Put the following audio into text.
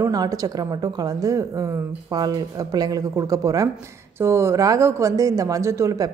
நாட்டு சக்கரை மட்டும் கலந்து பால் பிள்ளைங்களுக்கு கொடுக்க போகிறேன். ஸோ ராகவுக்கு வந்து இந்த மஞ்சத்தூள்.